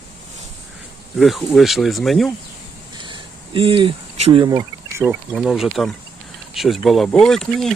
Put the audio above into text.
Вийшли з меню і чуємо, що воно вже там щось балаболить мені.